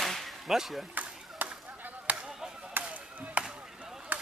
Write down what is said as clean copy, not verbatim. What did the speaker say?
ماشي يعني.